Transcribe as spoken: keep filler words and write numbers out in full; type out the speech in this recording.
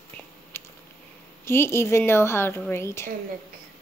Do you even know how to read? And look.